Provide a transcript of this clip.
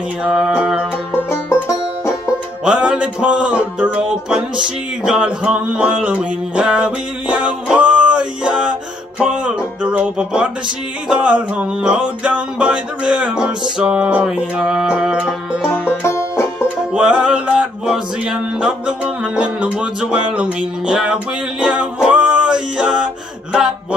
Well, they pulled the rope and she got hung. Well, yeah, oh, yeah. Pulled the rope, but she got hung out down by the river Sawyer. Well, that was the end of the woman in the woods. Well, yeah, oh, yeah. That